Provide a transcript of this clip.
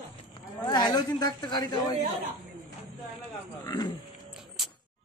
Halogen থাকতে গাড়িতে।